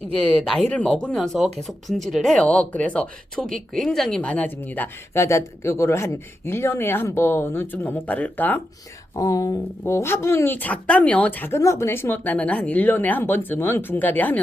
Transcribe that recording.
이게 나이를 먹으면서 계속 분질을 해요. 그래서 촉이 굉장히 많아집니다. 그러니까 그거를 한 1년에 한 번은 좀 너무 빠를까? 뭐 화분이 작다면, 작은 화분에 심었다면 한 1년에 한 번쯤은 분갈이 하면.